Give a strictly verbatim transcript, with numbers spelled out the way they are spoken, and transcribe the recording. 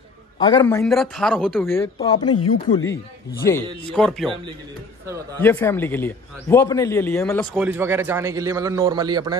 अगर महिंद्रा थार होते हुए तो आपने यू क्यों ली ये स्कॉर्पियो? ये फैमिली के लिए, वो अपने लिए लिए, मतलब कॉलेज वगैरह जाने के लिए, मतलब नॉर्मली अपने।